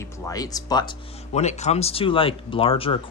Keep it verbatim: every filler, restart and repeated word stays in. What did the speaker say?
Lights, but when it comes to like larger